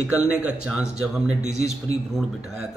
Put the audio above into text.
निकलने का चांस जब हमने डिजीज फ्री भ्रूण बिठाया था।